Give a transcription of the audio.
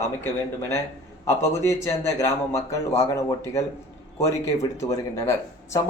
அமைக்க வேண்டும் என அப்பகுதியைச் சேர்ந்த கிராம மக்கள், வாகன ஓட்டிகள் கோரிக்கை விடுத்து வருகின்றனர்.